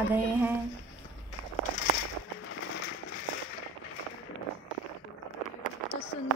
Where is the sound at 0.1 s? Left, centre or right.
Centre.